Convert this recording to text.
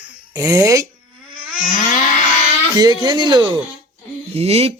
এই কে খেয়ে নিল? এই।